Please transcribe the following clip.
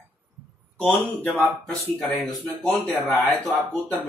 कौन, जब आप प्रश्न करेंगे उसमें कौन तैर रहा है तो आपको उत्तर।